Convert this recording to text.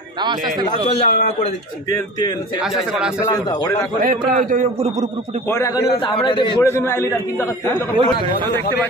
আস্তে আস্তে করে দিচ্ছি। তেল তেল আস্তে আস্তে করো, আস্তে আস্তে। ভরে রাখো। প্রায় তো পুরো পুরো পুরো পুরো ভরে রাখো, আমরা ভরে দিন 1 লিটার, কিন্তু দেখতে।